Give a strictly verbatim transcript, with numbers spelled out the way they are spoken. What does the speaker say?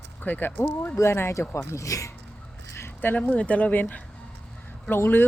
ข่อยก็โอ้ยเบื่อหน่ายเจ้าของอีหลี แต่ละมื้อแต่ละเว็น หลงลืม